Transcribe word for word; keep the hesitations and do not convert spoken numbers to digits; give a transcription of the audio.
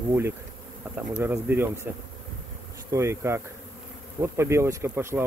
В улик, а там уже разберемся, что и как. Вот побелочка пошла.